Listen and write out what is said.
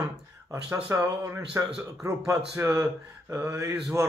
A šta sa onim Krupac, Izvor?